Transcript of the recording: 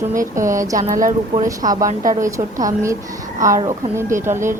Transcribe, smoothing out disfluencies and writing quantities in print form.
রুমের জানালার উপরে সাবানটা রয়েছে ওর ঠাম্মির, আর ওখানে ডেটলের।